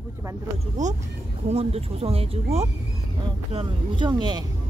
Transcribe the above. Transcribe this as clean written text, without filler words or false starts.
부지 만들어주고 공원도 조성해주고 그런 우정의.